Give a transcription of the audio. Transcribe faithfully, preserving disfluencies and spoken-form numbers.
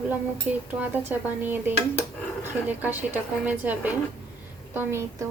ভাবলাম ওকে একটু আদা চা বানিয়ে দিই, খেলে কাশিটা কমে যাবে। তো আমি তো।